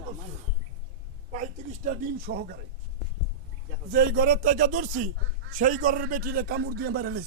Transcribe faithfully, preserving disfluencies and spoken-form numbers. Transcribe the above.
পঁয়ত্রিশটা ডিম সহকারে যেই ঘরের থেকে ধরছি সেই ঘরের বেটিরে কামড় দিয়ে মেরে।